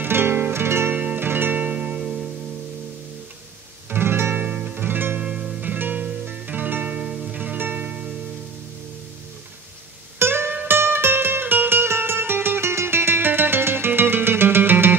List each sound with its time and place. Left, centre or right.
0.0 s music: right
0.9 s music: right
1.6 s music: right
3.9 s music: right
4.5 s music: right
5.2 s music: centre
5.6 s music: right
7.0 s music: centre
7.3 s music: right
7.9 s music: right
10.1 s music: right